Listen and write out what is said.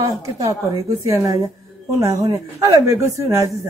Nkịta kọrọ egosi ya n'anya, unu ahụ ya. Aga m egosi unu azịza.